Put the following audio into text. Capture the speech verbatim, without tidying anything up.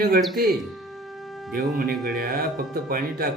घडते. देव म्हणे, गड्या, फक्त पाणी टाक.